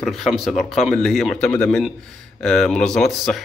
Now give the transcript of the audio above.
ل 5، الأرقام اللي هي معتمدة من منظمات الصحة.